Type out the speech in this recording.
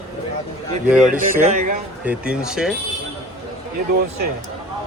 हे 250, हे 300. ये 200.